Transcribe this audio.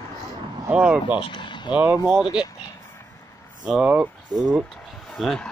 Oh, Baske. Oh, Maateke. Oh, goed. Nee.